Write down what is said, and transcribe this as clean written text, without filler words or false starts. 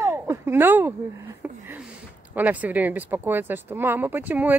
No. Она все время беспокоится, что мама, почему.